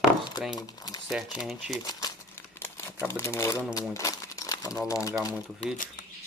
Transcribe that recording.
Os trem certinho a gente acaba demorando muito, para não alongar muito o vídeo.